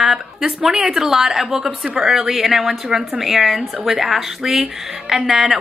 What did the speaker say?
This morning I did a lot. I woke up super early and I went to run some errands with Ashley, and then